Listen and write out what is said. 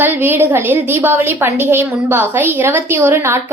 வீடுகளில் தீபாவளி பண்டிகை முன்பாக 21 நாட்கள்.